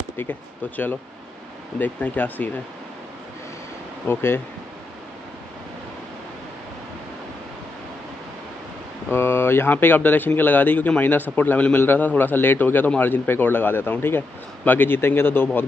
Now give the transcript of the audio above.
ठीक है। तो चलो देखते हैं क्या सीन है। ओके, यहाँ पे एक अप डायरेक्शन के लगा दी क्योंकि minor support level मिल रहा था, थोड़ा सा लेट हो गया तो मार्जिन पे एक और लगा देता हूँ, ठीक है। बाकी जीतेंगे तो दो बहुत।